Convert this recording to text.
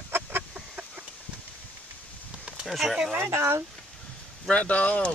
There's Rat Dog. Rat Dog. Rat Dog.